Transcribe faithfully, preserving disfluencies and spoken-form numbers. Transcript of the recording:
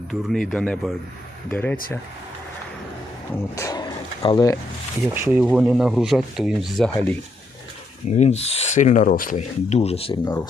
Дурний до неба дереться. От. Але якщо його не нагружати, то він взагалі. Ну, він сильно рослий, дуже сильно рослий.